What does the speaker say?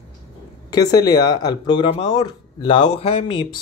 Que se le da al programador. La hoja de MIPS.